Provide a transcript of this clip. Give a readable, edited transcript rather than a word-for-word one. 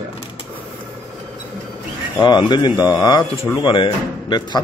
아, 안 들린다. 아, 또 절로 가네. 내 탓.